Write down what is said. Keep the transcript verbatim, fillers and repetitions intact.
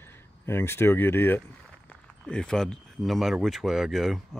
And I can still get it if I, no matter which way I go.